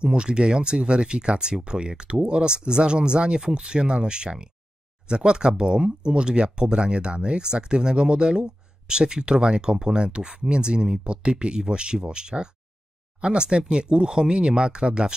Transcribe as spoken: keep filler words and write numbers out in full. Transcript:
umożliwiających weryfikację projektu oraz zarządzanie funkcjonalnościami. Zakładka B O M umożliwia pobranie danych z aktywnego modelu, przefiltrowanie komponentów między innymi po typie i właściwościach, a następnie uruchomienie makra dla.